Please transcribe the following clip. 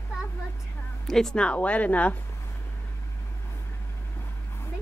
It's not wet enough.